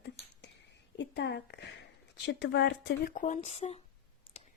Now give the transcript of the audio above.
І так, четверте віконце.